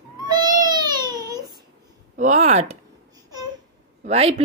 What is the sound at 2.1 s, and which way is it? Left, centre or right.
Speech, right.